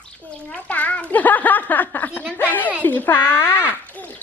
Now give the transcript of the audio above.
สีน้ำตาล สีน้ำตาลที่ไหน สีฟ้า